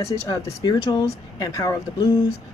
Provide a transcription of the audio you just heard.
Message of the spirituals and power of the blues.